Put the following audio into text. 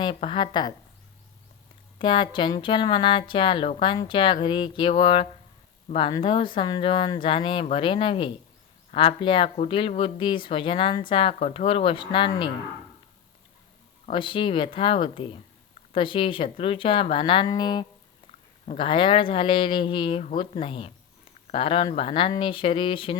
पाहतात त्या चंचल मनाच्या लोकांच्या घरी केवळ बांधव समजून जाणे बरे नव्हे. आपल्या कुटील बुद्धी स्वजनांचा कठोर वचनांनी अशी व्यथा होते, तशी शत्रूच्या बाणांनी घायाळ झालेलेही होत नाही. कारण बाणांनी शरीर.